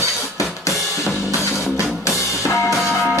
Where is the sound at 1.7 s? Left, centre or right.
Left.